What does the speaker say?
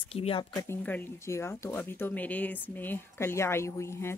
इसकी भी आप कटिंग कर लीजिएगा। तो अभी तो मेरे इसमें कलियाँ आई हुई हैं।